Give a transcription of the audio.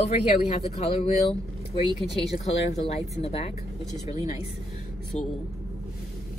Over here we have the color wheel where you can change the color of the lights in the back, which is really nice. So.